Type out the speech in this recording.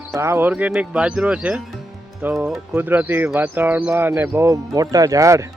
આ ઓર્ગેનિક બાજરો છે, તો કુદરતી વાતાવરણમાં અને બહુ મોટા ઝાડ.